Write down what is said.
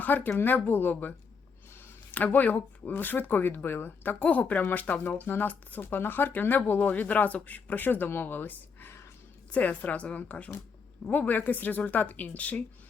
Харків не було би. Або його б швидко відбили. Такого прям масштабного наступу на Харків не було, відразу б про щось домовились. Це я зразу вам кажу. Був би якийсь результат інший.